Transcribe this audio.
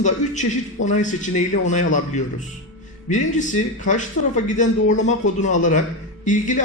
3 çeşit onay seçeneğiyle onay alabiliyoruz. Birincisi, karşı tarafa giden doğrulama kodunu alarak ilgili